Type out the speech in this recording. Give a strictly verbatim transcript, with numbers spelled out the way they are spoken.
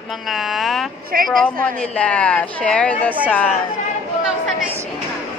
Mga Share the promo sun. Nila. Share the Sun. twenty nineteen.